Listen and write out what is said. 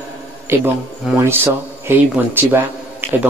ଏବଂ ମଣିଷ ହେଇ ବଞ୍ଚିବା ଏବଂ।